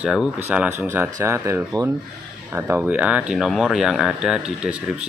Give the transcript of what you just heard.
Jauh bisa langsung saja telepon atau WA di nomor yang ada di deskripsi.